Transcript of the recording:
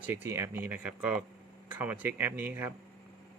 เช็คที่แอปนี้นะครับ ก็เข้ามาเช็คแอปนี้ครับ